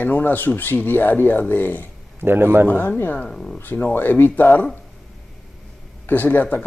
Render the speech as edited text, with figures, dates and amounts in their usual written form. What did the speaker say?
En una subsidiaria de Alemania, sino evitar que se le atacara.